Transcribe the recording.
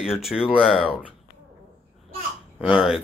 You're too loud. All right.